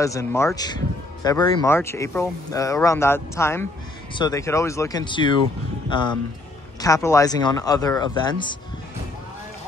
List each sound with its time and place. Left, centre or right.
0.0 s speech: centre